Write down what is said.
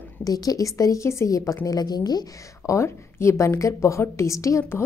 देखिए इस तरीके से ये पकने लगेंगे और ये बनकर बहुत टेस्टी और बहुत।